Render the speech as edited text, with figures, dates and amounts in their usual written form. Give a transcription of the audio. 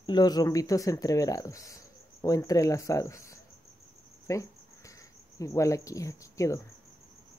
Los rombitos entreverados o entrelazados, ¿sí? Igual aquí quedó.